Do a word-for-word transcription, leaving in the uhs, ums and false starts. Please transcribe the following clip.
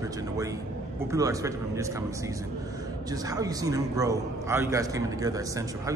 Pitcher and the way what people are expecting from him this coming season. Just how you seen him grow, how you guys came in together at Central, how